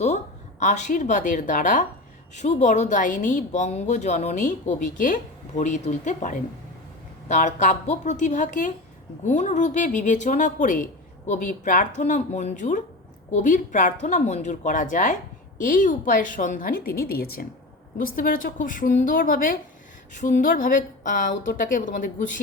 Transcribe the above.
আশীর্বাদের দ্বারা সুবরদায়িনী বঙ্গজননী কবিকে ভরিয়ে তুলতে পারেন। তার কাব্য প্রতিভাকে গুণরূপে বিবেচনা করে কবির প্রার্থনা মঞ্জুর করা যায়, এই উপায়ের সন্ধানই তিনি দিয়েছেন। বুঝতে পেরেছ? খুব সুন্দরভাবে উত্তরটাকে তোমাদের গুছিয়ে।